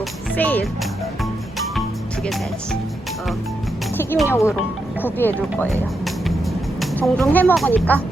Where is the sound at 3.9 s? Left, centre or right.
Centre.